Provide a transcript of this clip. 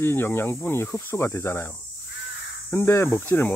영양분이 흡수가 되잖아요. 근데 먹지를